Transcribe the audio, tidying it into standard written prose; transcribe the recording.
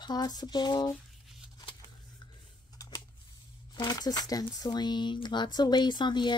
possible. Lots of stenciling, lots of lace on the